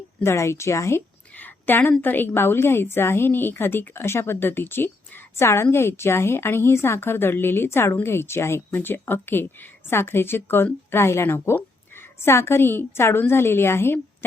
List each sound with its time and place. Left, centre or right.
0.2 s a woman's voice: left
1.4 s a woman's voice: left